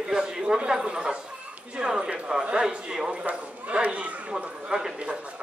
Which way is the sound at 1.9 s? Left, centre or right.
Right.